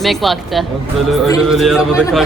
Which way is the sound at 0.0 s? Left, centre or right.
Centre.